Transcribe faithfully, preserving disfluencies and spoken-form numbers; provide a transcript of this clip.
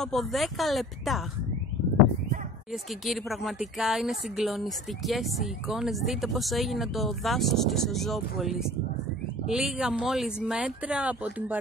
Από δέκα λεπτά. Κυρίες και κύριοι, πραγματικά είναι συγκλονιστικές οι εικόνες. Δείτε πώς έγινε το δάσος της Σωζόπολης. Λίγα μόλις μέτρα από την